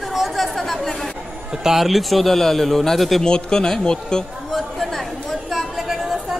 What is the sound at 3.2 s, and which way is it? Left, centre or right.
A man's voice, centre.